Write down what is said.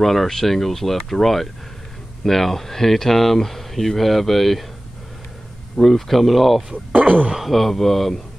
Run our shingles left to right. Now, anytime you have a roof coming off of